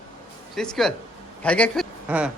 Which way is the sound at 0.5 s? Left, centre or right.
Centre.